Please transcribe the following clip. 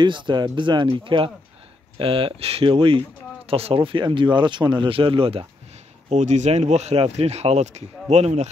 پێویستە بزانی کە شێوەی تەسەروفی ئەم دیوارە چۆنە لەژێر load ا و دیزاین بۆ خراپترین حاڵەت کەی. بۆ نمونە.